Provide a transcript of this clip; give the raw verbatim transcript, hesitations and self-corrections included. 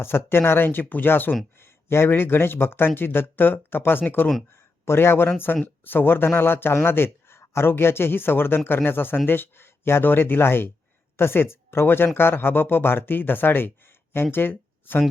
सत्यनारायणची पूजा असून यावेळी गणेश भक्तांची दत्त तपासणी करून पर्यावरण सं संवर्धनाला चालना देत आरोग्याचेही संवर्धन करण्याचा संदेश याद्वारे दिला आहे. तसेच प्रवचनकार हबप भारती धसाडे यांचे संगीत.